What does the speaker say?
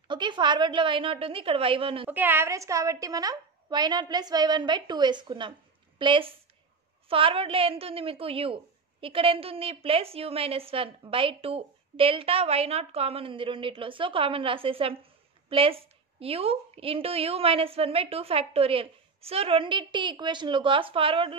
Okay, ఫార్వర్డ్లో why not ఉంది, ఇక్కడ why one ఉంది. ఓకే, యావరేజ్ కాబట్టి మనం y naught plus y one by two వేసుకున్నాం. ప్లస్ ఫార్వర్డ్లో ఎంత ఉంది మీకు? యూ. ఇక్కడ ఎంత ఉంది? Plus u minus one by two. Delta y naught common ఉంది రెండిట్లో, so common రాసేసాం. Plus u into u minus one by two factorial. So రెండింటి ఈక్వేషన్లో గాస్ ఫార్వర్డ్లో.